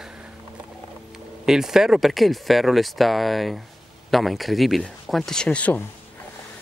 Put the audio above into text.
E il ferro, perché il ferro le sta... No, ma è incredibile, quante ce ne sono?